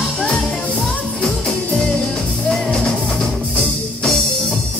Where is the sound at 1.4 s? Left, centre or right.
Centre.